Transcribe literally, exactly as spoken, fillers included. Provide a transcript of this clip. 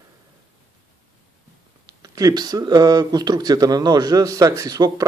Клипс, а, конструкцията на ножа с Axis Lock.